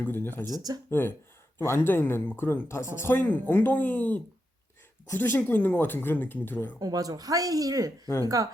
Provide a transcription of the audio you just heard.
들거든요, 사실. 진짜? 예. 좀 앉아 있는 뭐 그런 다 서 있는 엉덩이 구두 신고 있는 것 같은 그런 느낌이 들어요. 어, 맞아. 하이힐. 네. 그러니까.